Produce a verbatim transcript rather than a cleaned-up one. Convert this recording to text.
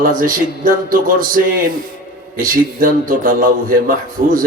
আল্লাহ যে সিদ্ধান্ত করছেন, এই সিদ্ধান্তটা লাউহে মাহফুজ।